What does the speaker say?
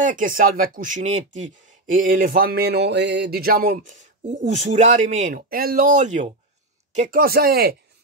È che salva i cuscinetti e le fa meno, diciamo, usurare meno, è l'olio. Che cosa è?